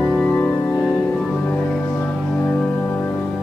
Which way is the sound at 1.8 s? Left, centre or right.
Left.